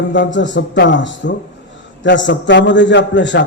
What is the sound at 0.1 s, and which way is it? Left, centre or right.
A man's voice, left.